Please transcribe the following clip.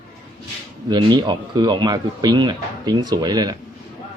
เรือนนี้ออกมาคือปิ๊งแหละปิ๊งสวยเลยแหละ